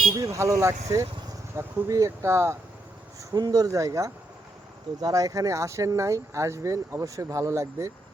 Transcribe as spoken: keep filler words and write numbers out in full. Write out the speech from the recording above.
খুবই ভালো লাগছে বা খুবই একটা সুন্দর জায়গা। তো যারা এখানে আসেন নাই, আসবেন, অবশ্যই ভালো লাগবে।